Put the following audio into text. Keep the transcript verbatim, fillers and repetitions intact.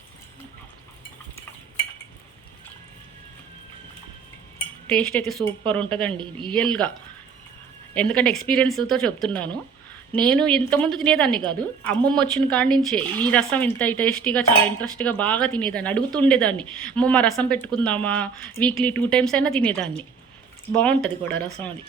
Taste అయితే super ఉంటుందండి రియల్గా, ఎందుకంటే ఎక్స్పీరియన్స్తో చెప్తున్నాను. నేను ఇంతకుముందు తినేదాన్ని కాదు, అమ్మమ్మ వచ్చిన కాడి నుంచే ఈ రసం ఇంత టేస్టీగా చాలా ఇంట్రెస్ట్గా బాగా తినేదాన్ని. అడుగుతుండేదాన్ని, అమ్మమ్మ రసం పెట్టుకుందామా, weekly two times అయినా తినేదాన్ని. బాగుంటుంది కూడా రసం అది.